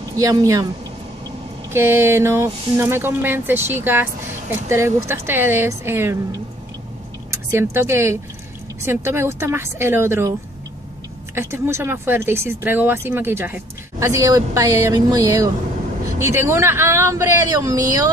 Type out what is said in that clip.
Yum Yum. Que no me convence, chicas. Este les gusta a ustedes. Siento me gusta más el otro. Este es mucho más fuerte y si traigo así maquillaje. Así que voy para allá, ya mismo llego. Y tengo una hambre, Dios mío.